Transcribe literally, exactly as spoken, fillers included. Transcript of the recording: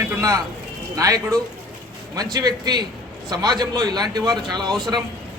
ఉన్న నాయకుడు, మంచి వ్యక్తి. సమాజంలో ఇలాంటి వారు చాలా అవసరం.